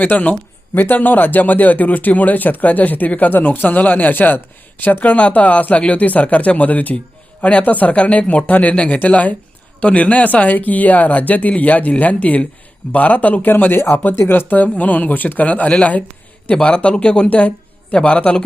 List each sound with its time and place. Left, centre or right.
0.0 s speech: left